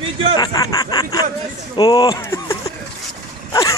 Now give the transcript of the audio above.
О!